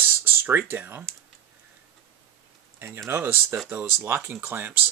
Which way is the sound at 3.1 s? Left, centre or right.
Right.